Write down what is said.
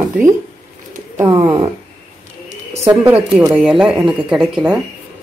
மாதிரி செம்பருத்தியோட இலை எனக்கு கிடைக்கல.